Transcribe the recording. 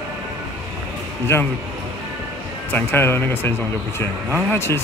你这样子展开的时候，那个 sensor 就不见了。然后它其实。